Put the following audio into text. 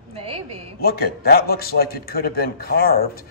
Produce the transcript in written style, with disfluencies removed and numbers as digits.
Maybe. Look at that, looks like it could have been carved.